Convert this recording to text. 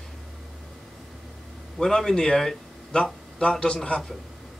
When I'm in the air, that doesn't happen.